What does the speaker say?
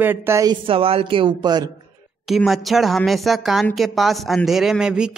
बैठता है इस सवाल के ऊपर कि मच्छर हमेशा कान के पास अंधेरे में भी।